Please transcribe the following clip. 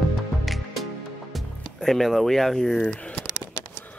Hey man, look, we out here.